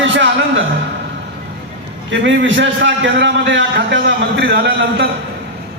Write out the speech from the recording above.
अतिशय आनंद की मी विशेषतः केंद्रामध्ये या खात्याचा मंत्री झाल्यानंतर.